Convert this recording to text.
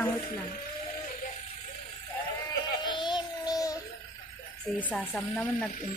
Wait lang. Si Sasam naman nag